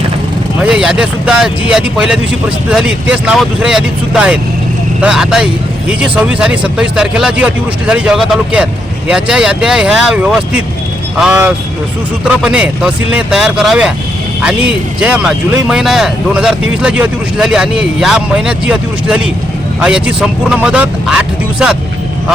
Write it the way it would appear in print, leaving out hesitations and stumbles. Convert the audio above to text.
म्हणजे याद्यासुद्धा जी यादी पहिल्या दिवशी प्रसिद्ध झाली तेच नावं दुसऱ्या यादीतसुद्धा आहेत. तर आता ही जी 26 आणि 27 तारखेला जी अतिवृष्टी झाली जळगाव तालुक्यात, याच्या याद्या ह्या व्यवस्थित सुसूत्रपणे तहसीलने तयार कराव्या आणि ज्या जुलै महिना 2023ला जी अतिवृष्टी झाली आणि या महिन्यात जी अतिवृष्टी झाली याची संपूर्ण मदत 8 दिवसात.